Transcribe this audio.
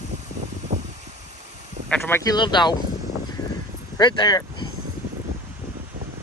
That's my cute little dog. Right there.